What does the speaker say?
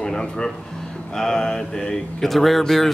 In Antwerp. They Get the rare beers.